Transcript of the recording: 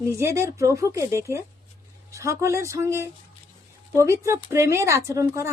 নিজেদের প্রভুকে দেখে সকলের সঙ্গে পবিত্র প্রেমের আচরণ করা।